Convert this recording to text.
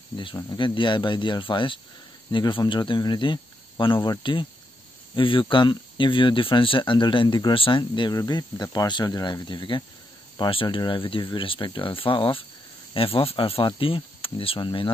This one, okay, di by d alpha is integral from 0 to infinity 1 over t. If you differentiate under the integral sign, there will be the partial derivative, okay? Partial derivative with respect to alpha of f of alpha t. This one may not.